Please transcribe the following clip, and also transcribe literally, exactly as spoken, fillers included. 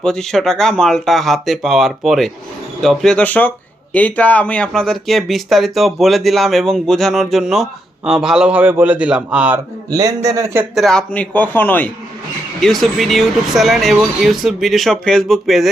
পঁচিশশো টাকা মালটা হাতে পাওয়ার পরে। তো প্রিয় দর্শক, এইটা আমি আপনাদেরকে বিস্তারিত বলে দিলাম এবং বোঝানোর জন্য ভালোভাবে বলে দিলাম। আর লেনদেনের ক্ষেত্রে আপনি কখনোই ইউসুফ BD YouTube channel এবং ইউসুফ বিডি শপ ফেসবুক পেজে।